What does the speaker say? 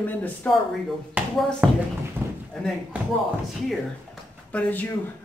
In to start where you go thrust kick and then cross here. But as you